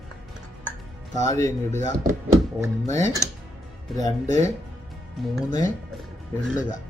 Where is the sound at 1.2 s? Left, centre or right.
Centre.